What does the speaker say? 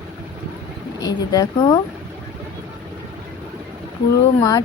এই যে দেখো পুরো মাঠ।